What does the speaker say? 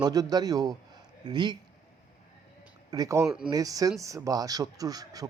নজরদারি ও রেকনেসেন্স বা শত্রুর।